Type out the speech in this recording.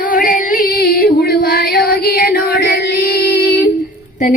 ನೋಡಲ್ಲಿ, ಉಳುವ ಯೋಗಿಯ ನೋಡಲ್ಲಿ.